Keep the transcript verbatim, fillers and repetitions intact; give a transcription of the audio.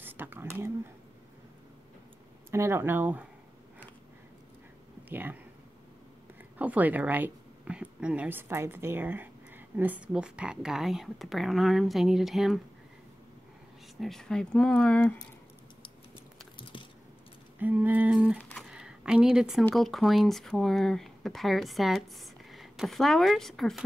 Stuck on him. And I don't know. Yeah. Hopefully they're right. And there's five there. And this wolf pack guy with the brown arms, I needed him. So there's five more. And then I needed some gold coins for the pirate sets. The flowers are